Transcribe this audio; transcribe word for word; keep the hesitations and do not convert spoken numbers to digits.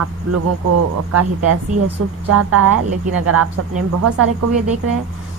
आप लोगों को का हितैषी है, शुभ चाहता है। लेकिन अगर आप सपने में बहुत सारे कौवे देख रहे हैं।